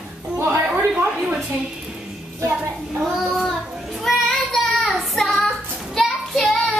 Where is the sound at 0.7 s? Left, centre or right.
Right.